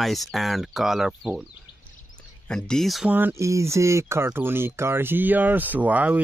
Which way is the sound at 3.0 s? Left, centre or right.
Right.